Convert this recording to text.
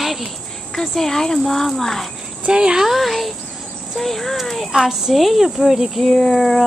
Maggie, come say hi to Mama. Say hi. Say hi. I see you, pretty girl.